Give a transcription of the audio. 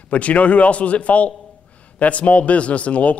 But you know who else was at fault? That small business in the local.